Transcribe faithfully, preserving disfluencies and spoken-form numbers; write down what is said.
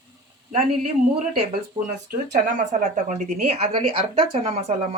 ನಾನಿಲ್ಲಿ ಮೂರು ಟೇಬಲ್ ಸ್ಪೂನಷ್ಟು ಚನಾ ಮಸಾಲ ತಗೊಂಡಿದ್ದೀನಿ. ಅದರಲ್ಲಿ ಅರ್ಧ ಚನಾ ಮಸಾಲ.